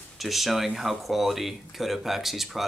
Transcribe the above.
Just showing how quality Cotopaxi's products.